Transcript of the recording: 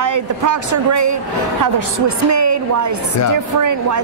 The products are great, how they're Swiss made, why it's different, why